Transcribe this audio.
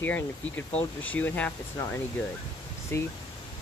Here, and if you could fold your shoe in half, it's not any good. See?